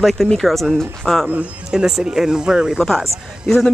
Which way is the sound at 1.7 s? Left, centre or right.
Centre.